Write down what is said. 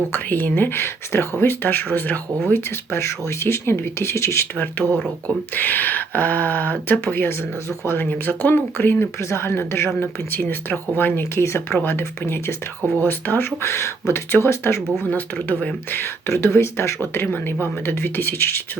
України страховий стаж розраховується з 1 січня 2004 року. Це пов'язано з ухваленням закону України про загальнодержавне пенсійне страхування, який запровадив поняття страхового стажу, бо до цього стаж був у нас трудовим. Трудовий стаж, отриманий вами до 2004